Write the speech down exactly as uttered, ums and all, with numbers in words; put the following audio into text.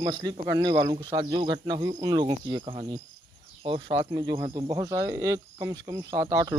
मछली पकड़ने वालों के साथ जो घटना हुई उन लोगों की ये कहानी। और साथ में जो है तो बहुत सारे एक कम से कम सात आठ।